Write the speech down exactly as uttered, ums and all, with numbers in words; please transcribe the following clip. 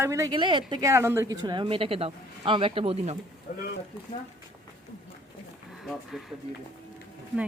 মিলে গেলে এর থেকে আর আনন্দের কিছু নাই। আমার মেয়েটাকে দাও, আমার একটা বৌদি নাও। না।